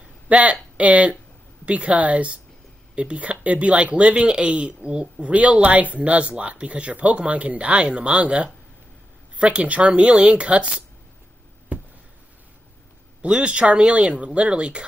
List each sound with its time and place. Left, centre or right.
0.3 s speech: right
13.2 s speech: right